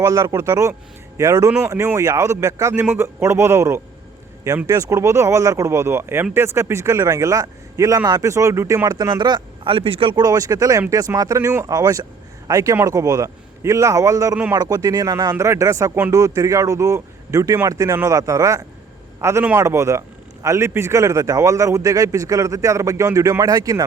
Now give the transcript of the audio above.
ಹವಾಲ್ದಾರ್ ಕೊಡ್ತಾರೋ. ಎರಡೂ ನೀವು ಯಾವ್ದಕ್ಕೆ ಬೇಕಾದ ನಿಮಗೆ ಕೊಡ್ಬೋದು ಅವರು. MTS ಕೊಡ್ಬೋದು, ಹವಾಲ್ದಾರ್ ಕೊಡ್ಬೋದು. MTSಗೆ ಫಿಸಿಕಲ್ ಇರಂಗಿಲ್ಲ. ಇಲ್ಲ, ನಾನು ಆಫೀಸ್ ಒಳಗೆ ಡ್ಯೂಟಿ ಮಾಡ್ತೇನೆ ಅಂದ್ರೆ ಅಲ್ಲಿ ಫಿಸಿಕಲ್ ಕೊಡೋ ಅವಶ್ಯಕತೆ ಇಲ್ಲ. MTS ಮಾತ್ರ ನೀವು ಆಯ್ಕೆ ಮಾಡ್ಕೋಬೋದು. ಇಲ್ಲ, ಹವಾಲ್ದಾರ್ನು ಮಾಡ್ಕೋತೀನಿ ನಾನು ಅಂದ್ರೆ, ಡ್ರೆಸ್ ಹಾಕ್ಕೊಂಡು ತಿರುಗಾಡೋದು, ಡ್ಯೂಟಿ ಮಾಡ್ತೀನಿ ಅನ್ನೋದಾತಂದ್ರೆ ಅದನ್ನು ಮಾಡ್ಬೋದು. ಅಲ್ಲಿ ಫಿಸಿಕಲ್ ಇರ್ತೈತೆ. ಹವಾಲ್ದಾರ್ ಹುದ್ದೆಗೆ ಫಿಸಿಕಲ್ ಇರ್ತೈತಿ. ಅದ್ರ ಬಗ್ಗೆ ಒಂದು ವಿಡಿಯೋ ಮಾಡಿ ಹಾಕಿನಿ ನಾನು.